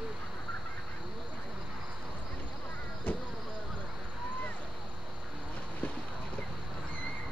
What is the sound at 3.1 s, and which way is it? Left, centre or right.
Vehicle, left.